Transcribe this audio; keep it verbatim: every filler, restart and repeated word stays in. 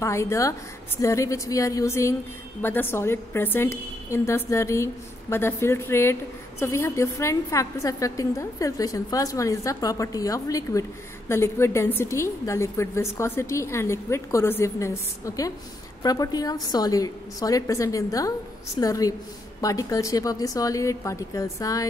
By the slurry which we are using, by the solid present in the slurry, by the filtrate. So we have different factors affecting the filtration. First one is the property of liquid, the liquid density, the liquid viscosity and liquid corrosiveness. Okay, property of solid, solid present in the slurry, particle shape of the solid, particle size.